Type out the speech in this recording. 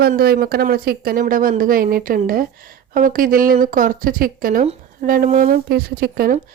വെന്ത് കഴിയുമ്പോൾ നമ്മൾ ചിക്കൻ ഇവിടെ വെന്ത് കഴിഞ്ഞിട്ടുണ്ട്. നമുക്ക് ഇതിൽ നിന്ന് കുറച്ച് ചിക്കനും 2-3 പീസ് ചിക്കനും.